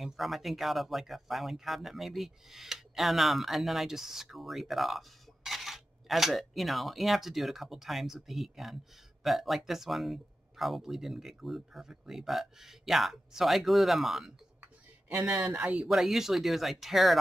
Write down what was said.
From, I think out of like a filing cabinet maybe. And then I just scrape it off as it, you know, you have to do it a couple times with the heat gun, but like this one probably didn't get glued perfectly, but yeah, so I glue them on. And then what I usually do is I tear it